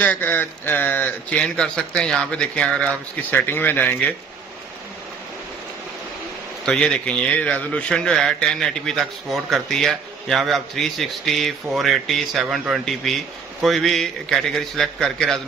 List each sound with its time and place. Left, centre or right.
0.0 s speech: left
6.6 s a man's voice: centre